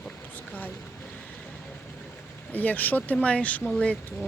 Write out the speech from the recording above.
Пропускаю. Якщо ти маєш молитву,